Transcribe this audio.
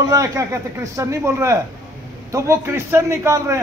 रहा है, क्या कहते, क्रिश्चियन नहीं बोल रहा है, तो वो क्रिश्चियन निकाल रहे हैं।